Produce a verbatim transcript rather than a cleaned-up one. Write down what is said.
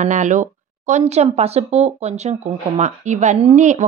నాణాలు, కొంచెం పసుపు, కొంచెం కుంకుమ, ఇవన్నీ.